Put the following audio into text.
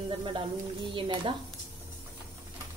अंदर मैं डालूंगी ये मैदा।